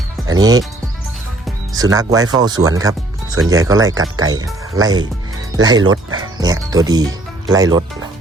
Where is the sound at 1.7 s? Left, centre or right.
Centre.